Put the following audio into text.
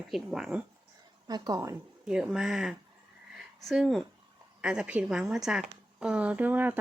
ผิดหวัง มาก่อนเยอะมาก ซึ่ง อาจจะผิดหวังมาจากเรื่องราว